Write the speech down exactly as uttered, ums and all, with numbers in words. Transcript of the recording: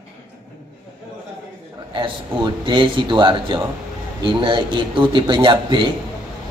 R S U D Sidoarjo ini itu tipenya B.